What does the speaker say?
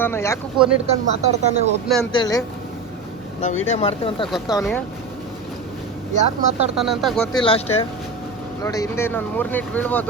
ಯಾಕೋ ಫೋನ್ ಹಿಡ್ಕೊಂಡು ಮಾತಾಡ್ತಾನೆ ಒಬ್ಬನೇ ಅಂತೇಳಿ. ನಾವು ವಿಡಿಯೋ ಮಾಡ್ತೀವಂತ ಗೊತ್ತವನಿಗೆ, ಯಾಕೆ ಮಾತಾಡ್ತಾನೆ ಅಂತ ಗೊತ್ತಿಲ್ಲ ಅಷ್ಟೇ. ನೋಡಿ, ಹಿಂದೆ ಇನ್ನೊಂದು ಮೂರು ನೀಟ್ ಬೀಳ್ಬೋದು.